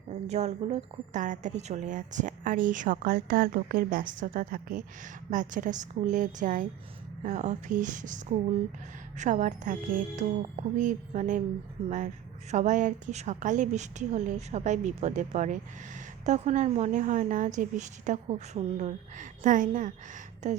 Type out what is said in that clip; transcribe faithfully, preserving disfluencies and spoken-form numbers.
জলগুলো খুব তাড়াতাড়ি চলে যাচ্ছে। আর এই সকালটা লোকের ব্যস্ততা থাকে, বাচ্চারা স্কুলে যায়, অফিস স্কুল সবার থাকে, তো খুবই মানে সবাই আর কি সকালে বৃষ্টি হলে সবাই বিপদে পড়ে, তখন আর মনে হয় না যে বৃষ্টিটা খুব সুন্দর, তাই না? তো।